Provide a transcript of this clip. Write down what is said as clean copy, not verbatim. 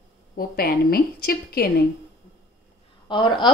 वो पैन में चिपके नहीं। और अब।